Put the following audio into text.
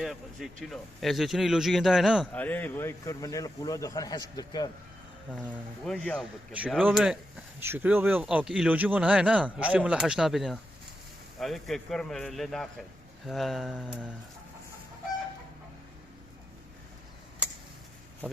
Zeytîno. E zeytîno îlocî genda heye na? Erê vay kir min li qula dixin hesk dikin. Wan jî ew bike. Şükrü abi, Şükrü abi av îlocî von heye na? İşte mula heş nabîne. Erê ke kir me lê naxe. Ha. Abi.